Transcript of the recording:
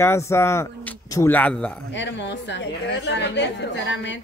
Casa chulada. Hermosa. Para mí, sinceramente.